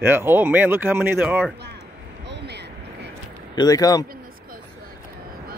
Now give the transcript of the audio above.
Yeah. Oh man, look how many there are. Wow. Oh man. Okay. Here they come. I've been this close to like a